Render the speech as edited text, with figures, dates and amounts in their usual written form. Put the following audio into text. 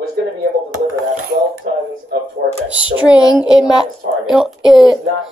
string. It.